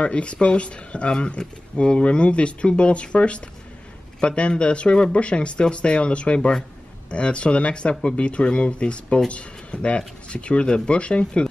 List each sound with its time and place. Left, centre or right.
0.0 s speech: left